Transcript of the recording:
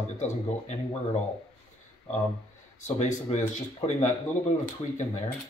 It doesn't go anywhere at all. So basically it's just putting that little bit of a tweak in there.